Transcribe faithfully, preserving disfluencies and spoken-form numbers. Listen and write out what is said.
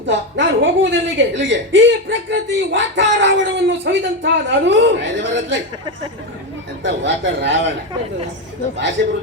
ನಾನು ಹೋಗುವುದೆಲ್ಲಿಗೆ? ಎಲ್ಲಿಗೆ? ಈ ಪ್ರಕೃತಿ ವಾತಾವರಣವನ್ನು ಸವಿದಂತಹ ನಾನು. ಕಾಯ್ದೆ ಬರತ್ಲೆ ಎಂತ ವಾತ ರಾವಣ ಭಾಷೆ ಬರುದು.